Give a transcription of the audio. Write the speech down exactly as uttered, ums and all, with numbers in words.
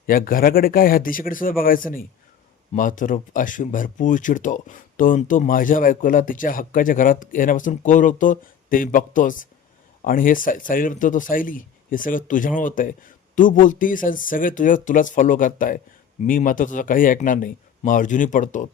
या घराकडे काय, ह्या दिशेकडे सुद्धा बघायचं नाही. मात्र अश्विन भरपूर चिडतो. तो म्हणतो, माझ्या बायकोला तिच्या हक्काच्या घरात येण्यापासून कोण रोखतो ते मी बघतोच. आणि हे सा सायलीला म्हणतो तो, सायली, हे सगळं तुझ्यामुळे होत आहे. तू बोलतीस आणि सगळे तुझ्या तुलाच फॉलो करताय. मी मात्र तुझं काही ऐकणार नाही. मग अर्जुनही पडतो.